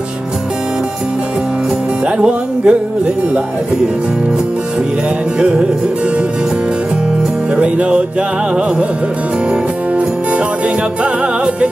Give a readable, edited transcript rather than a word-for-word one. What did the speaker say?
That one girl in life is sweet and good. There ain't no doubt talking about.